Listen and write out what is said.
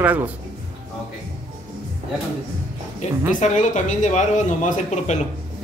Rasgos. Ok. Ya con Es arreglo también de barba, nomás el puro pelo.